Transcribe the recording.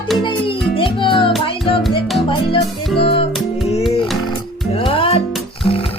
नहीं, देखो भाई लोग, देखो भाई लोग, देखो। ए, चल।